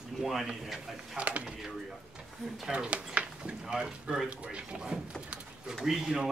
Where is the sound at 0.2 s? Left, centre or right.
Centre.